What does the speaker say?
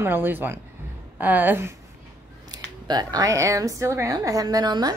I'm going to lose one. But I am still around. I haven't been on much.